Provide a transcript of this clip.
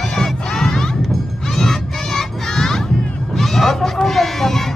男踊りの。